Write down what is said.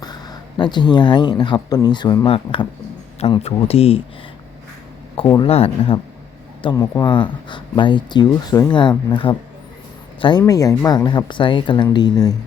น่าจะเฮียไฮนะครับต้นนี้สวยมากนะครับตั้งโชว์ที่ โคราชนะครับ ต้องบอกว่าใบจิ๋วสวยงามนะครับ ไซส์ไม่ใหญ่มากนะครับ ไซส์กำลังดีเลย